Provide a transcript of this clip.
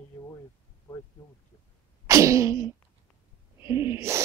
Его из пасти утки.